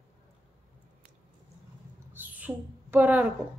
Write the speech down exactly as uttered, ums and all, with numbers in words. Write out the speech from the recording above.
சூப்பராக இருக்கும்.